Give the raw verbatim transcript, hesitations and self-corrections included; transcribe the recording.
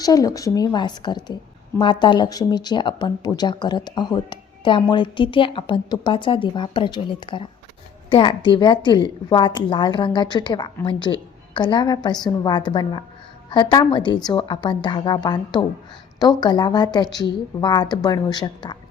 लक्ष्मी वास करते. माता लक्ष्मीची आपण पूजा करत आहोत, त्यामुळे तिथे आपण तुपाचा दिवा प्रज्वलित करा. त्या दिव्यातील वात लाल रंगाची ठेवा, म्हणजे कलाव्यापासून वात बनवा. हातामध्ये जो आपण धागा बांधतो तो कलावा त्याची वात बनवू शकता.